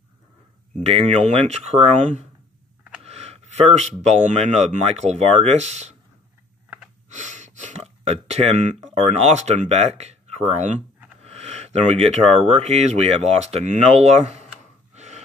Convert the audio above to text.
Daniel Lynch Chrome. First Bowman of Michael Vargas. A Tim or an Austin Beck Chrome. Then we get to our rookies. We have Austin Nola.